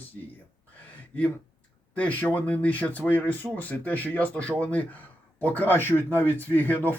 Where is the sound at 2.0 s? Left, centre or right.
Left.